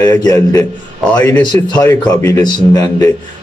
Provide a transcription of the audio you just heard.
Geldi. Ailesi Tay kabilesindendi.